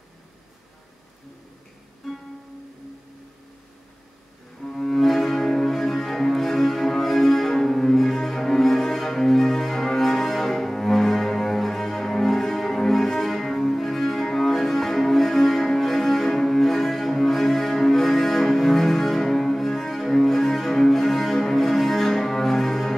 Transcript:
(no speech)